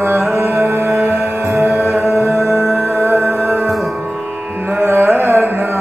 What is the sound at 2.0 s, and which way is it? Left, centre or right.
Music, centre.